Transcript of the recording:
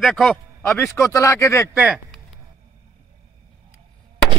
देखो अब इसको चला के देखते हैं।